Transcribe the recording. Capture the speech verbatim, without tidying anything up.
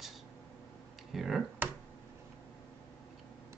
here.